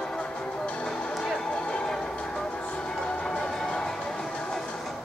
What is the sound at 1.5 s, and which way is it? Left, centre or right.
Music, centre.